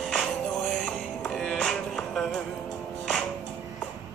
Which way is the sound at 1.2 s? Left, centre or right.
Centre.